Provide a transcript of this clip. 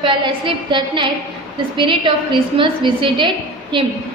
Fell asleep that night, the spirit of Christmas visited him.